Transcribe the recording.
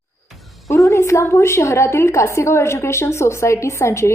उरुण इस्लामपूर शहरातील Kasegaon education society संचलित.